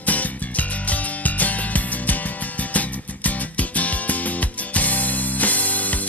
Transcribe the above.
(no speech)